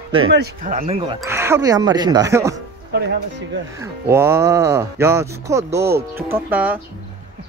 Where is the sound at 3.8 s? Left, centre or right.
Centre.